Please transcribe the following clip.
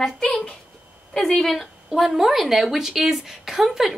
I think there's even one more in there, which is Comfort